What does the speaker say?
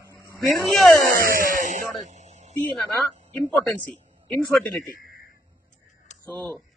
பெரிய இதோட தீ என்னன்னா இம்போட்டன்சி, இன்ஃபர்டிலிட்டி. ஸோ.